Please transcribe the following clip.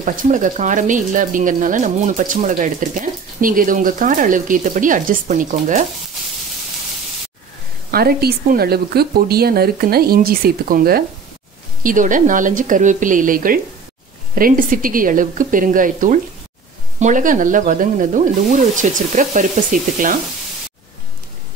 பச்சை மிளகாய் காரமே இல்லை அப்படிங்கிறதுனால நான் 3 பச்சை மிளகாய் எடுத்திருக்கேன். நீங்கள் இதை உங்கள் கார அளவுக்கு ஏற்றபடி அட்ஜஸ்ட் பண்ணிக்கோங்க. அரை டீஸ்பூன் அளவுக்கு பொடியாக நறுக்குன இஞ்சி சேர்த்துக்கோங்க. இதோட 4-5 கருவேப்பிலை இலைகள், 2 சிட்டிகை அளவுக்கு பெருங்காயத்தூள். மிளகா நல்லா வதங்கினதும் இந்த ஊற வச்சு வச்சிருக்கிற பருப்பை சேர்த்துக்கலாம்.